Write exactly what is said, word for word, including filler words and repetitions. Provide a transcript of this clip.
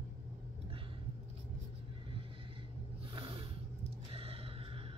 (no speech)